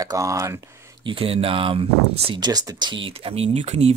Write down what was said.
On. You can see just the teeth. I mean, you can even